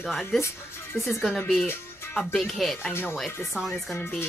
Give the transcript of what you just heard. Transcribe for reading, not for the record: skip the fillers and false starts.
God, this is gonna be a big hit. I know it. This song is gonna be